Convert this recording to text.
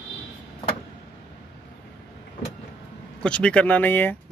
कुछ भी करना नहीं है।